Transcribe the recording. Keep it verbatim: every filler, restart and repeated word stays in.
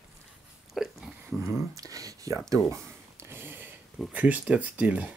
Mhm. Ja, du. Du küsst jetzt die.